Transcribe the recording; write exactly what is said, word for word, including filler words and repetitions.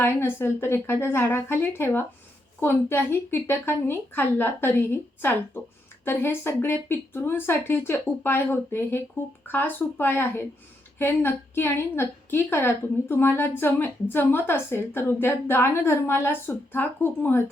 काय नसेल तर एखाद्या झाडाखाली ठेवा. कोणत्याही कीटकांनी खाल्ला तरीही चालतो. तर हे सगळे पितृंसाठीचे उपाय होते. हे खूप खास उपाय आहेत. हे नक्की आणि नक्की करा तुम्ही. तुम्हाला जमे जमत असेल तर उद्या दानधर्माला सुद्धा खूप महत्त्व.